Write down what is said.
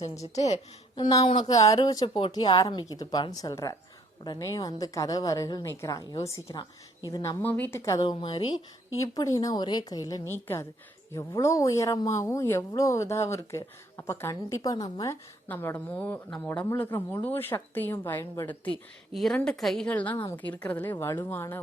செஞ்சுட்டு நான் உனக்கு அறிவிச்ச போட்டி ஆரம்பிக்குதுப்பான்னு சொல்கிறார். உடனே வந்து கதவு அருகில் நிற்கிறான். யோசிக்கிறான், இது நம்ம வீட்டு கதவு மாதிரி இப்படின்னா ஒரே கையில் நீக்காது, எவ்வளோ உயரமாகவும் எவ்வளோ இதாகவும் இருக்குது. அப்போ கண்டிப்பாக நம்மளோட நம்ம உடம்புல இருக்கிற முழு சக்தியும் பயன்படுத்தி இரண்டு கைகள் தான் நமக்கு இருக்கிறதுலே வலுவான.